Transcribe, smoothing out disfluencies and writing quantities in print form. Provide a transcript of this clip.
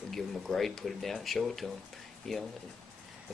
Give them a grade, put it down, and show it to them. You know, and